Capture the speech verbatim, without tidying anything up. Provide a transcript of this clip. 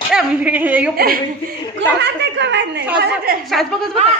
कोई बात नहीं, कोई बात नहीं। সাজবো।